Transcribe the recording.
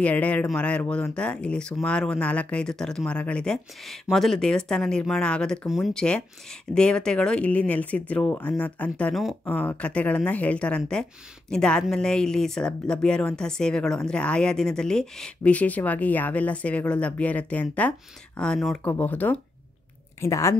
ಎರಡೇ ಎರಡು ಮರ ಇರ್ಬೋದು ಅಂತ. ಇಲ್ಲಿ ಸುಮಾರು ಒಂದು 4-5 ಥರದ ಮರಗಳಿದೆ. ಮೊದಲು ದೇವಸ್ಥಾನ ನಿರ್ಮಾಣ ಆಗೋದಕ್ಕೆ ಮುಂಚೆ ದೇವತೆಗಳು ಇಲ್ಲಿ ನೆಲೆಸಿದ್ರು ಅಂತಲೂ ಕತೆಗಳನ್ನು ಹೇಳ್ತಾರಂತೆ. ಇದಾದಮೇಲೆ ಇಲ್ಲಿ ಲಭ್ಯ ಇರುವಂಥ ಸೇವೆಗಳು, ಅಂದರೆ ಆಯಾ ದಿನದಲ್ಲಿ ವಿಶೇಷವಾಗಿ ಯಾವೆಲ್ಲ ಸೇವೆಗಳು ಲಭ್ಯ ಇರುತ್ತೆ ಅಂತ ನೋಡ್ಕೋಬಹುದು. ಇದಾದ.